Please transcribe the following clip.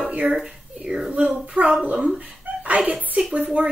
Your little problem. I get sick with worry.